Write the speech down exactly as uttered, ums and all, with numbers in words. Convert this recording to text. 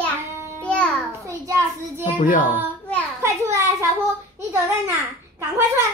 不要。睡觉时间不要。不要。快出来，小扑，你躲在哪？赶快出来！